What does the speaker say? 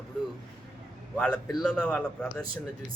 వాళ్ళ పిల్లల వాళ్ళ ప్రదర్శన చూసి.